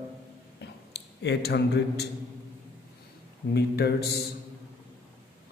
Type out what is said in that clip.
800 meters.